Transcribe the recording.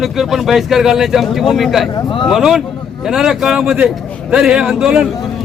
पण बहिष्कार घालण्याची आमची भूमिका आहे. म्हणून येणाऱ्या काळामध्ये जर हे आंदोलन